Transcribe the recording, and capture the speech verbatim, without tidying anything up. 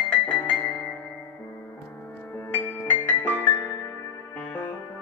(no speech)